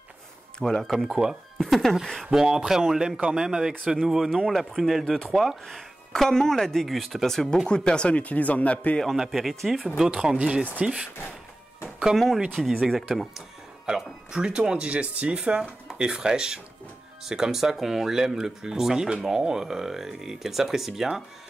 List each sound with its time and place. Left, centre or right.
0.6 s speech: centre
0.9 s speech: centre
1.6 s speech: centre
2.3 s speech: centre
7.7 s speech: centre
9.0 s speech: centre
10.0 s speech: centre
12.6 s speech: centre
13.8 s speech: centre